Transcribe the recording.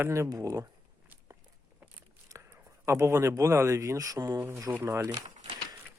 Не було. Або вони були, але в іншому журналі.